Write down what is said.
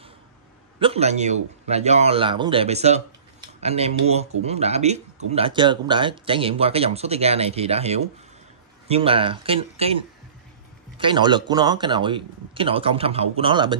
Rất là nhiều là do là vấn đề về sơn. Anh em mua cũng đã biết, cũng đã chơi, cũng đã trải nghiệm qua cái dòng Sotiga này thì đã hiểu. Nhưng mà cái nội lực của nó, cái nội công thâm hậu của nó là bên.